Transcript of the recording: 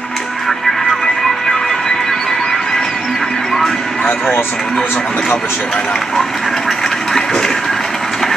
That's awesome. We're doing some undercover shit right now.